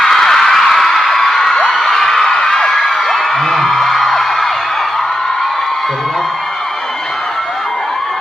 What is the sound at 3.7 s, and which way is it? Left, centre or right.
Music, centre.